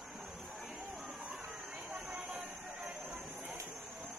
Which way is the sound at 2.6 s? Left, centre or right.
Centre.